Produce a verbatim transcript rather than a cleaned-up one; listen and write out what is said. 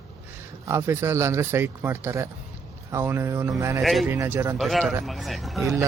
ಆಫೀಸಲ್ಲಿ ಅಂದರೆ ಸೈಟ್ ಮಾಡ್ತಾರೆ. ಅವನು ಇವನು ಮ್ಯಾನೇಜರ್ ಗೀನೇಜರ್ ಅಂತ ಇರ್ತಾರೆ. ಇಲ್ಲ.